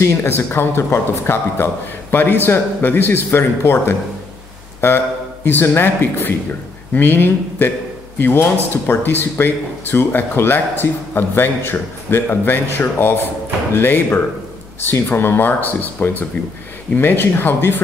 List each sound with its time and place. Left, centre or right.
0.0 s speech: left